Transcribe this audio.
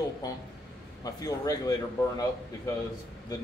Pump, my fuel regulator burned up because the